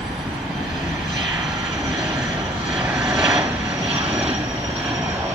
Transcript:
(no speech)